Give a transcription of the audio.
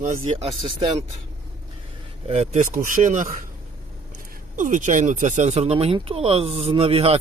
У нас є асистент тиску в шинах. Ну, звичайно, це сенсорна магнітола з навігацією.